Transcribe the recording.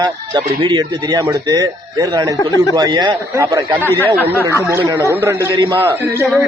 அப்படி வீடியோ எடுத்து தெரியாம எடுத்து தேர்தல் ஆணையம் சொல்லி விட்டுருவாங்க. அப்புறம் கம்பிலே 1 2 3 1 2 தெரியுமா?